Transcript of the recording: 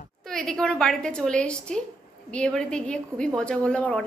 তো এদিকে আমরা বাড়িতে চলে এসেছি। বিয়ে বাড়িতে গিয়ে খুবই মজা করলাম আর।